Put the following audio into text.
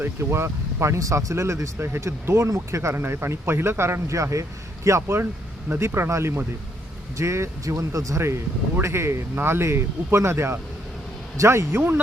किंवा पाणी साचलेलं दिसतंय, ह्याचे दोन मुख्य कारण आहेत. आणि पहिलं कारण जे आहे की आपण नदी प्रणालीमध्ये जे जिवंत झरे, ओढे, नाले, उपनद्या ज्या येऊन